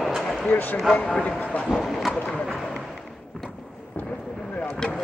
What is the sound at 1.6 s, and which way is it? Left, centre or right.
Speech, centre.